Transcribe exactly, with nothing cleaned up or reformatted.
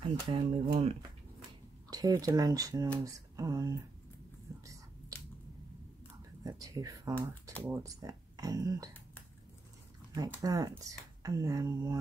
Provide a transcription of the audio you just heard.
And then we want two dimensionals on, oops, put that too far towards the end, like that, and then one.